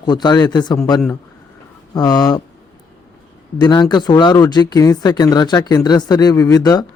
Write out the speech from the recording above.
कोचाळे येथे संपन्न. दिनांक 16 रोजी किनिस्ता केंद्राच्या केंद्रस्तरीय विविध.